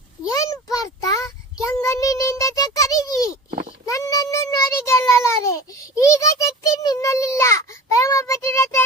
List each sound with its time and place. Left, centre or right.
0.3 s child singing: centre
3.5 s a sound: right
3.8 s meow: centre
6.1 s child singing: centre